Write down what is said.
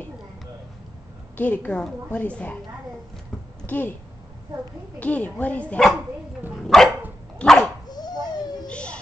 Get it, girl. What is that? Get it. Get it. What is that? Get it.